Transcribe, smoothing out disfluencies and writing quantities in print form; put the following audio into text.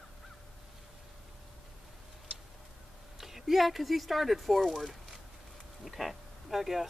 Yeah, because he started forward. Okay. I guess.